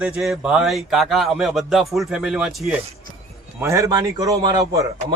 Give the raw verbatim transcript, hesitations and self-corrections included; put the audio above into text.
છે, ભાઈ, કાકા, અમે બધા ફૂલ ફેમિલીમાં છીએ. મહેરબાની કરો અમારા ઉપર.